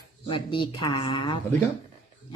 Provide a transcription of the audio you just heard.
สวัสดีค่ะ สวัสดีครับ.